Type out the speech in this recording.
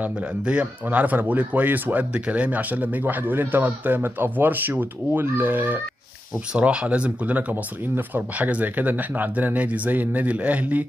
من الأندية. وأنا عارف أنا بقول إيه كويس وقد كلامي، عشان لما يجي واحد يقول لي انت ما تأفورش وتقول. وبصراحة لازم كلنا كمصريين نفخر بحاجة زي كده، ان إحنا عندنا نادي زي النادي الأهلي.